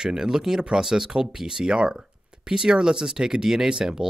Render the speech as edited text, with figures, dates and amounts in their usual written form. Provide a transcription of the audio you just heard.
And looking at a process called PCR. PCR lets us take a DNA sample